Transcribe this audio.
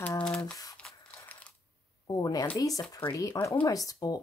Have, oh, now these are pretty. I almost bought